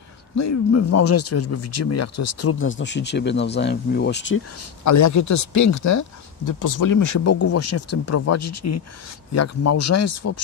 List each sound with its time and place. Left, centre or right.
0.4 s speech: left
4.8 s speech: left